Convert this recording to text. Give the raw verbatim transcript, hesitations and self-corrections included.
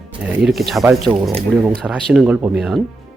이렇게 자발적으로 무료 봉사를 하시는 걸 보면.